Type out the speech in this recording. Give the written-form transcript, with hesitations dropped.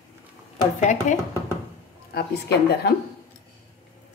Perfect है। अब इसके अंदर हम।